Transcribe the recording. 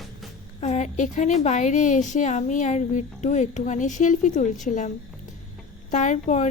আর এখানে বাইরে এসে আমি আর বিট্টু একটুখানি সেলফি তুলছিলাম। তারপর।